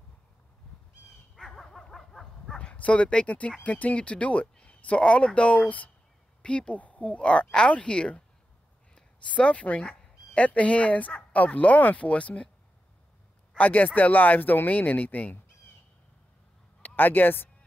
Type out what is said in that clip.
So that they can continue to do it. So all of those people who are out here suffering at the hands of law enforcement, I guess their lives don't mean anything. I guess